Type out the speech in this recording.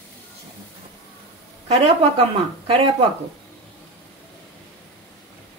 కరివేపాకు అమ్మ, కరివేపాకు.